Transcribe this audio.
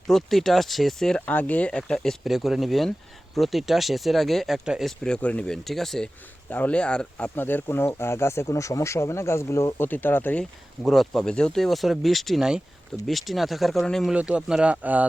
প্রতিটা সেচের আগে একটা স্প্রে করে নেবেন, প্রতিটা সেচের আগে একটা স্প্রে করে নেবেন, ঠিক আছে? তাহলে আর আপনাদের কোনো গাছে কোনো সমস্যা হবে না, গাছগুলো অতি তাড়াতাড়ি গ্রোথ পাবে। যেহেতু এবছরে বৃষ্টি নাই, তো বৃষ্টি না থাকার কারণে মূলত আপনারা